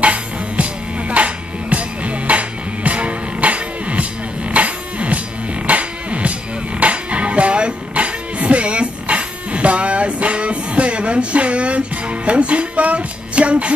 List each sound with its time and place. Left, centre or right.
0.0 s music: right